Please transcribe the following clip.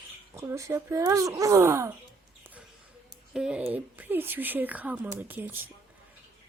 Nasıl yapıyoruz? Hiçbir şey kalmadı gençler.